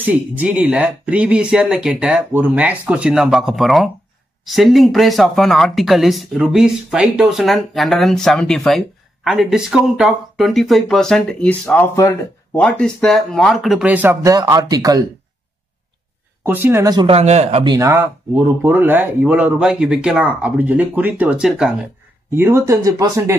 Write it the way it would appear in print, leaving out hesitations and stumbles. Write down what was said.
ஜிடியில் previous இயர்ல கேட்ட ஒரு மேக்ஸ் கொஸ்டின் தான் பார்க்க போறோம். Selling price of an article is ₹5,175 and discount of 25% is offered. What is the marked price of the article? Question என்ன சொல்றாங்க அப்படின்னா, ஒரு பொருளை இவ்வளவு ரூபாய்க்கு விற்கலாம் அப்படின்னு சொல்லி குறித்து வச்சிருக்காங்க. 25%